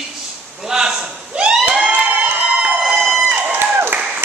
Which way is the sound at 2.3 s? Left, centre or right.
Right.